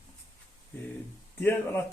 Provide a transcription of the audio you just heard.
Diğer anahtar.